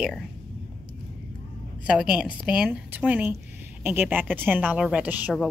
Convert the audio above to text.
Here. So again, spend 20 and get back a $10 register.